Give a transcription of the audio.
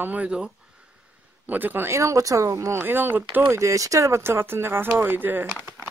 아무래도. 뭐 어쨌거나 이런 것처럼 뭐 이런 것도 이제 식자재마트 같은 데 가서 이제.